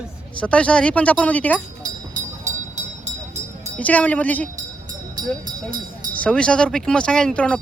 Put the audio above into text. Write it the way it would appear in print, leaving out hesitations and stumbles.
27,000. ही पण जाफरमध्ये येते का? हिची काय म्हणली मधलीची? 26,000 रुपये किंमत सांगायला मित्रांनो.